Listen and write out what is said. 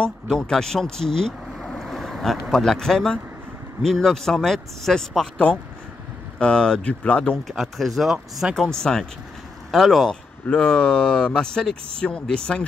Donc à Chantilly, hein, pas de la crème, 1900 mètres, 16 partants, du plat, donc à 13h55. Alors, ma sélection des 5